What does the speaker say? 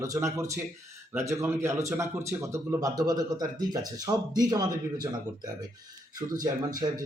আলোচনা করছে, রাজ্য কমিটি আলোচনা করছে, কতগুলো বাধ্যবাধকতার দিক আছে, সব দিক আমাদের বিবেচনা করতে হবে। শুধু চেয়ারম্যান সাহেব।